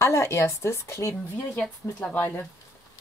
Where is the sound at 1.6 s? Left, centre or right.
Centre.